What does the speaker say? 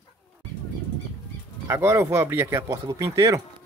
Agora eu vou abrir aqui a porta do pinteiro.